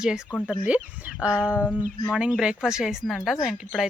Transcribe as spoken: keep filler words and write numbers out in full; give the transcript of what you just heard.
చేసుకుంటుంది. Morning breakfast చేసిందంట. So ఇంక ఇప్పుడైతే.